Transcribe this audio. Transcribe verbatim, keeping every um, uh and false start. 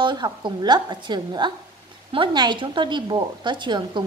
Tôi học cùng lớp ở trường nữa. Mỗi ngày chúng tôi đi bộ tới trường cùng.